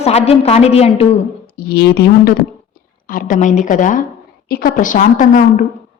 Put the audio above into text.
సాధ్యం కానిది అంటూ ఏదీ ఉండదు. అర్థమైంది కదా? ఇక ప్రశాంతంగా ఉండు.